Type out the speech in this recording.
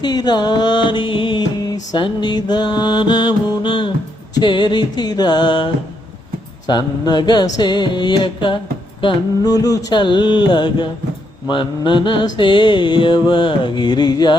రాణి సన్నిధానమున చేరితిరా, సన్నగ సేయక కన్నులు చల్లగా మన్నన సేయవ గిరిజా.